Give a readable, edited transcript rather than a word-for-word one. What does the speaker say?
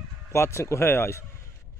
4, 5 reais.